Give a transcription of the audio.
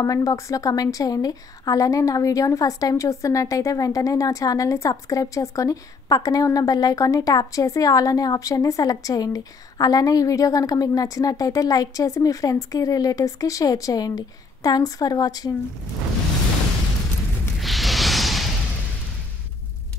Comment బాక్స్లో comment చేయండి. అలానే నా వీడియోని ఫస్ట్ టైం చూస్తున్నట్టయితే వెంటనే నా ఛానల్ని సబ్స్క్రైబ్ చేసుకొని పక్కనే ఉన్న బెల్ ఐకాన్ని ట్యాప్ చేసి ఆల్ అనే ఆప్షన్ని సెలెక్ట్ చేయండి. అలానే ఈ వీడియో కనుక మీకు నచ్చినట్టయితే లైక్ చేసి మీ ఫ్రెండ్స్కి రిలేటివ్స్కి షేర్ చేయండి. Thanks for watching.